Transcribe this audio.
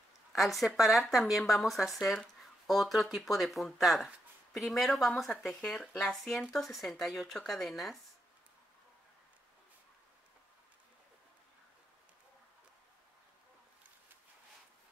Al separar también vamos a hacer otro tipo de puntada. Primero vamos a tejer las 168 cadenas.